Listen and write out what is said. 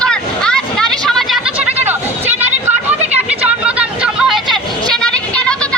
আজ নারী সমাজে এত ছোট কেন? যে নারীর গর্ভ থেকে আপনি জন্ম হয়েছেন, সে নারীকে কেন তো?